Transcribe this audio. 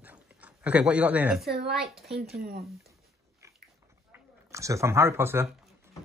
Okay, what you got there then? It's a light painting wand. So from Harry Potter.